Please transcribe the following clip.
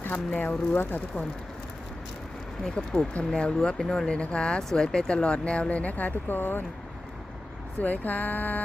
ทำแนวรั้วค่ะทุกคน นี่ก็ปลูกทำแนวรั้วไปโน่นเลยนะคะ สวยไปตลอดแนวเลยนะคะ ทุกคน สวยค่ะ